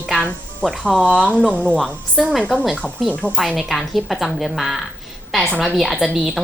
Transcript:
การปวดท้องหน่วงๆซึ่งมันก็เหมือนของผู้หญิงทั่วไปในการที่ประจำเดือนมา แต่สำหรับบีอาจจะดีตรง